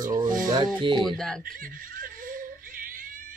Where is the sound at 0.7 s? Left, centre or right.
Centre.